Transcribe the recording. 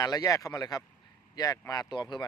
แล้วแยกเข้ามาเลยครับ แยกมาตัวอำเภอ